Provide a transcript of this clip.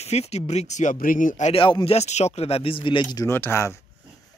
50 bricks you are bringing. I'm just shocked that this village do not have.